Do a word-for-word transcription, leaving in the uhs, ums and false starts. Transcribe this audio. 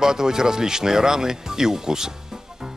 Обрабатывать различные раны и укусы.